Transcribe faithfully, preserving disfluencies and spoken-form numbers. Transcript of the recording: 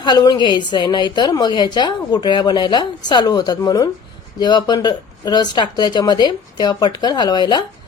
हलवून घ्यायचं आहे, नाहीतर मग ह्याच्या गुठळ्या बनायला चालू होतात. म्हणून जेव्हा आपण रस टाकतो त्याच्यामध्ये तेव्हा पटकन हलवायला.